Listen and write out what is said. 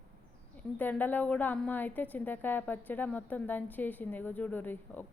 ఇంత ఎండలో కూడా అమ్మ అయితే చింతకాయ పచ్చడి మొత్తం దంచేసింది. ఇగో చూడుర్రి.